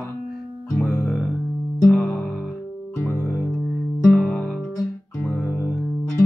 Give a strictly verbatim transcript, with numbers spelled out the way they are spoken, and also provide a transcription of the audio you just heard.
M, A, M, A, M.